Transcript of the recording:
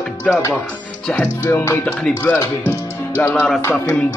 كدابة، حتى حد فيهم ما يدق لي بابي. لا لا راه صافي من.